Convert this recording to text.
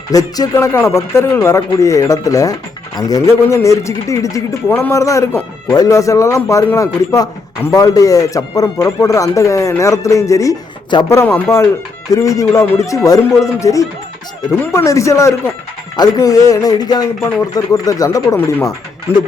லட்சக்கணக்கான பக்தர்கள் வரக்கூடிய இடத்துல அங்கங்கே கொஞ்சம் நெரிச்சிக்கிட்டு இடிச்சுக்கிட்டு போன மாதிரி தான் இருக்கும். கோயில் வாசல்லலாம் பாருங்களேன், குறிப்பாக அம்பாளுடைய சப்பரம் புறப்படுற அந்த நேரத்துலையும் சரி, சப்பரம் அம்பாள் திருவீதி உலா முடித்து வரும்பொழுதும் சரி, ரொம்ப நெரிசலாக இருக்கும். அதுக்கு என்ன இடிக்காதங்கப்பான்னு ஒருத்தருக்கு ஒருத்தர் சண்டை போட முடியுமா? இந்த